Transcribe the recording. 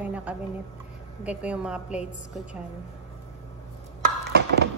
Na cabinet. Lagay ko yung mga plates ko dyan.